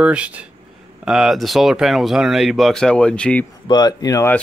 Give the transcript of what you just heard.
First, the solar panel was 180 bucks. That wasn't cheap, but you know, that's